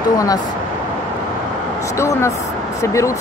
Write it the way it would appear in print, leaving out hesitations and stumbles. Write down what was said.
Что у нас? Что у нас соберутся?